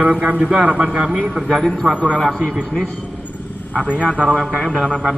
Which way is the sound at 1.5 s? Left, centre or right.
Centre.